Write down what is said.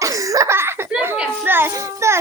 Dur, dur.